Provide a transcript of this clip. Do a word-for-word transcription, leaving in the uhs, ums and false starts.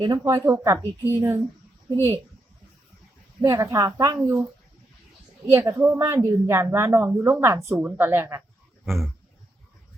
ดี๋ยวน้องพลอยโทรกลับอีกทีนึงที่นี่ แม่ก็ถาฟังอยู่ เอียก็โทรมายืนยันว่าน้องอยู่โรงพยาบาลศูนย์ตอนแรกน่ะ อืม